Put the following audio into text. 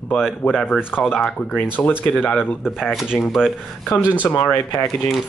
But whatever, it's called Aquagreen. So let's get it out of the packaging. But comes in some alright packaging.